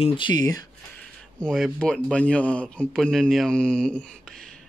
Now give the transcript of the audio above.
Inci. Wybot banyak komponen yang.